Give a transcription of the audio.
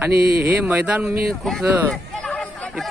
आणि हे मैदान मी खूप.